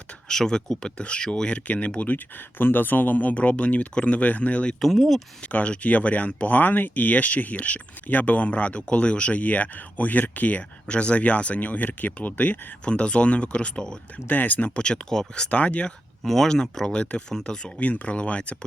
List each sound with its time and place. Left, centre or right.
0.3 s speech: centre
0.9 s speech: left
2.0 s speech: left
4.8 s speech: centre
5.5 s speech: left
9.4 s speech: left
10.8 s speech: left
12.8 s speech: left
14.3 s speech: left
14.8 s speech: left
15.4 s speech: left
16.2 s speech: centre
16.9 s speech: left
17.7 s speech: left